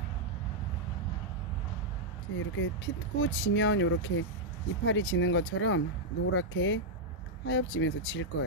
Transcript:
이렇게 피고 지면 이렇게 이파리 지는 것처럼 노랗게 하엽지면서 질 거예요.